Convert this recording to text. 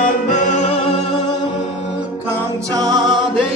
Mwkhang chade.